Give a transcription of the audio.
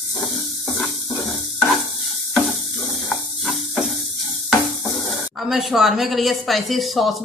अब मैं शवारमे के लिए स्पाइसी सॉस।